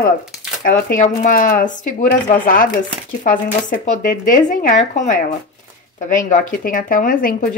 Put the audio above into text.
Ela tem algumas figuras vazadas que fazem você poder desenhar com ela. Tá vendo? Aqui tem até um exemplo de